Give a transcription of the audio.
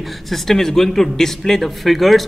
System is going to display the figures.